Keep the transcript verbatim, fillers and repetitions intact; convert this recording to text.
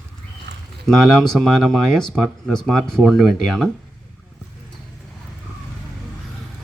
നാലാം സമ്മാനമായ smart smart ഫോണിന് വേണ്ടിയാണ്.